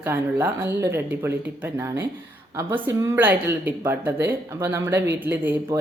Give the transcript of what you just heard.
ക്കാനുള്ള നല്ലൊരു അടിപൊളി ടിപ്പ് തന്നെയാണ്. അപ്പോൾ സിമ്പിളായിട്ടുള്ള ടിപ്പാട്ടത്. അപ്പോൾ നമ്മുടെ വീട്ടിൽ ഇതേപോലെ